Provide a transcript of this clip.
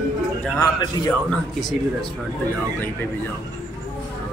जहाँ पे भी जाओ ना, किसी भी रेस्टोरेंट पे जाओ, कहीं पे भी जाओ।